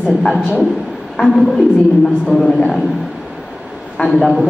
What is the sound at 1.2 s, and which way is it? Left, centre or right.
A man's voice, centre.